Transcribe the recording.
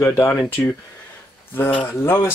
Go down into the lower